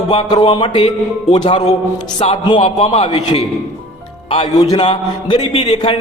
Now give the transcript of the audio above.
ઊભા કરવા માટે ઓજારો, સાધનો આપવામાં આવે છે. આ યોજના ગરીબી રેખાની